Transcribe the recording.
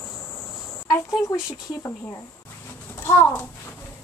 I think we should keep him here. Paul.